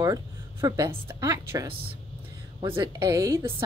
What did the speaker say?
For Best Actress? Was it A, The